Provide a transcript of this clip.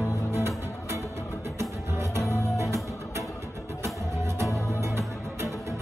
(no speech)